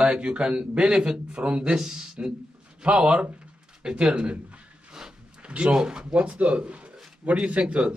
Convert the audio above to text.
Like you can benefit from this power eternally. So what do you think the